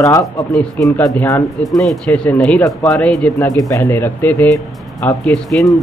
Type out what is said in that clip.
आप अपनी स्किन का ध्यान इतने अच्छे से नहीं रख पा रहे जितना कि पहले रखते थे। आपकी स्किन।